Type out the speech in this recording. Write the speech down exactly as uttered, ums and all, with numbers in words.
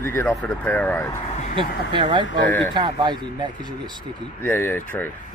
You get offered a Powerade. A Powerade? Well, Yeah, yeah. You can't bathe in that because you'll get sticky. Yeah, yeah, true.